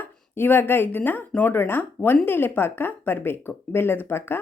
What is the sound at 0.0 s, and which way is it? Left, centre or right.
Speech, left.